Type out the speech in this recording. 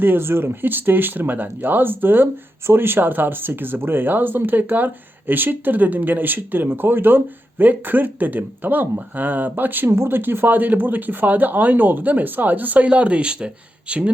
Yazıyorum hiç değiştirmeden yazdım. Soru işareti artı 8'i buraya yazdım tekrar. Eşittir dedim, gene eşittirimi koydum ve 40 dedim. Tamam mı? Ha, bak şimdi buradaki ifadeyle buradaki ifade aynı oldu değil mi? Sadece sayılar değişti. Şimdi